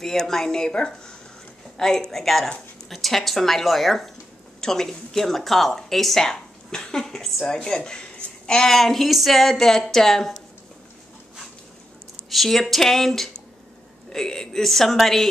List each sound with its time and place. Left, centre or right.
0.0 s speech: centre
8.7 s speech: centre
12.3 s speech: centre